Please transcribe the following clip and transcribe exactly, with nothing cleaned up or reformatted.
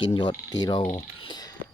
กินหยดที่เรา